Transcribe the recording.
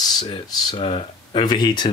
It's overheating.